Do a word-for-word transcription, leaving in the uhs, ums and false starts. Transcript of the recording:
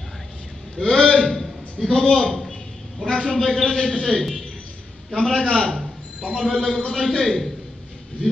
এই কি খবর? প্রোডাকশন বয় কেটে যাইতেছে? ক্যামেরা কার? তমাল ভাইয়ের লগে কথা হইছে?